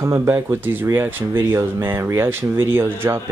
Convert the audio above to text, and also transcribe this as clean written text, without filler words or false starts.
Coming back with these reaction videos, man. Reaction videos dropping.